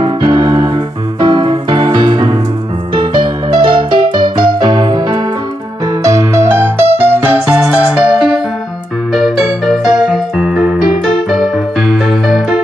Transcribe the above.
(no speech)